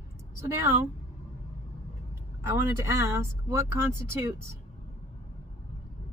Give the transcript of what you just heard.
So now, I wanted to ask, what constitutes